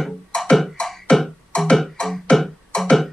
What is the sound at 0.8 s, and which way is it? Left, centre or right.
Beatboxing, left.